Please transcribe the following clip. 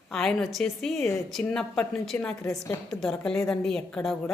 ఆయన వచ్చేసి చిన్నప్పటి నుంచి నాకు రెస్పెక్ట్ దొరకలేదండి ఎక్కడా కూడా.